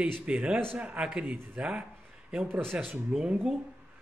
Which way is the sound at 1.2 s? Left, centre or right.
Right.